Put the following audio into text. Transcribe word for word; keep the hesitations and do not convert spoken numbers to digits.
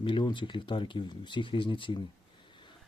Мільйон цих ліхтариків, всіх різні ціни.